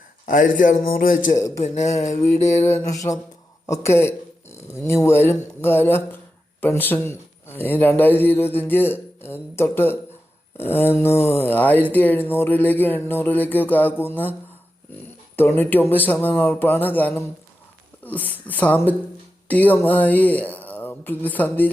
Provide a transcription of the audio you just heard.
1600 വെച്ച്. പിന്നെ വീടുകളുടെ അന്വേഷണം ഒക്കെ ഇനി വരും കാലം പെൻഷൻ 2025 തൊട്ട് 1700-ലേക്കും 800-ലേക്കും ഒക്കെ ആക്കുന്ന 99% ഉറപ്പാണ്. കാരണം സാമ്പത്തികമായി പ്രതിസന്ധി.